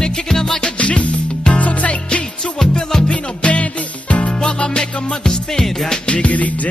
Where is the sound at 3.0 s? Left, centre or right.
Left.